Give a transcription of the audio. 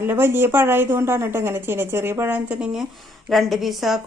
നല്ല വലിയ പഴമായതുകൊണ്ടാണ് കേട്ടോ ഇങ്ങനെ ചെയ്യുന്നത്. ചെറിയ പഴം വെച്ചിട്ടുണ്ടെങ്കിൽ 2 പീസാക്കും.